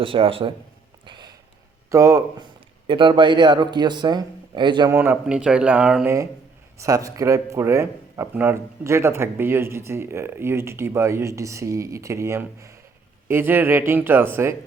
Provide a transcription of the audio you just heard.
আসে। তো এটার বাইরে আরও কি আছে? এই যেমন আপনি চাইলে আর্নে সাবস্ক্রাইব করে আপনার যেটা থাকবে ইউএসডিটি বা ইউএসডিসি, ইথেরিয়াম, এই যে রেটিংটা আছে।